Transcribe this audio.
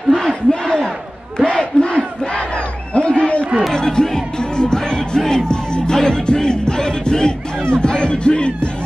Lives Matter! Black Lives Matter! I have a dream. I have a dream. I have a dream. I have a dream. I have a dream.